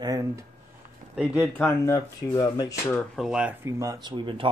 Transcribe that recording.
And they did kind enough to make sure for the last few months we've been talking.